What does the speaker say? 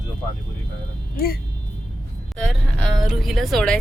पाणीपुरी खायला. तर रुहीला सोडायचं.